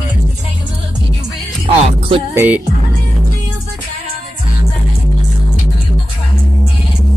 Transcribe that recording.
Oh, clickbait.